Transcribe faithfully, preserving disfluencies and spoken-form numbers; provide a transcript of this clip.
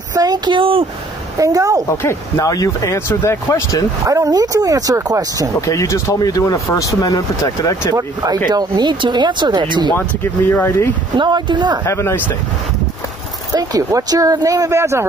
Thank you and go. Okay, now you've answered that question. I don't need to answer a question. Okay, you just told me you're doing a First Amendment protected activity. But I okay. don't need to answer that to you. Do you want to give me your I D? No, I do not. Have a nice day. Thank you. What's your name and badge number?